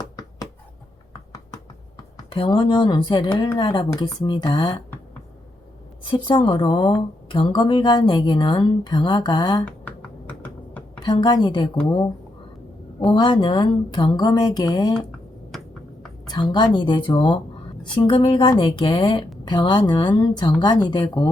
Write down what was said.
병오년 운세를 알아보겠습니다. 십성으로 경금일간에게는 병화가 편관이 되고 오화는 경금에게 정관이 되죠. 신금일간에게 병화는 정관이 되고